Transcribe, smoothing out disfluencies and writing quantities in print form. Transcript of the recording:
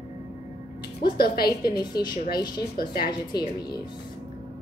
What's the faith in this situation for Sagittarius?